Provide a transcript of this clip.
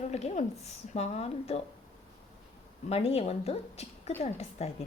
ಒಳಗೆ ಒಂದು ಸ್ಮಾಲ್ದು ಮಣಿ ಒಂದು ಚಿಕ್ಕದು ಅಂಟಿಸ್ತಾ ಇದ್ದೀನಿ.